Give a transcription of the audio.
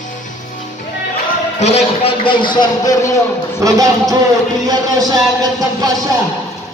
Collected by Sardorio. Rebound to Villarosa, gandang pasa.